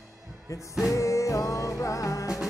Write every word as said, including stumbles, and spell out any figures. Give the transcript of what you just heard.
And say, all right.